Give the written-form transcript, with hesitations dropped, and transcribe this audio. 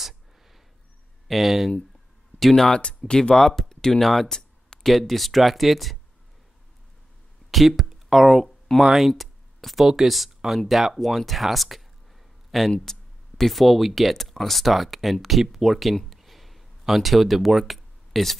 And do not give up, do not get distracted. Keep our mind focused on that one task and before we get unstuck, and keep working until the work is.